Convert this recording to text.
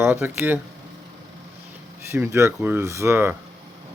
Таки. Всім дякую за.